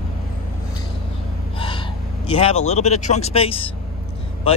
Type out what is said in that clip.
You have a little bit of trunk space, but